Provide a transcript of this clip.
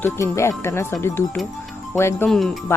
কিনবে, একটা না সরি দুটো। ও একদম।